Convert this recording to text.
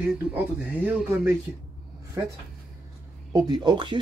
Doe altijd een heel klein beetje vet op die oogjes.